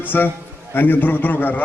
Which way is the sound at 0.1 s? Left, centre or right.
Left.